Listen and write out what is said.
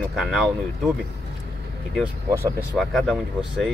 No canal, no YouTube. Que Deus possa abençoar cada um de vocês.